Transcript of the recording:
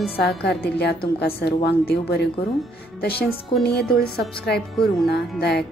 सहकार दिल्ल्या तुमकां सर्वांक देव बरें करूं. तशेंच कोणी येदोळ सबस्क्रायब करूंक ना दया.